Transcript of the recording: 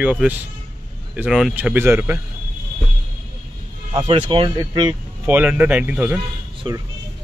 Of this is around 26,000 रुपये. After discount it will fall under 19,000. So.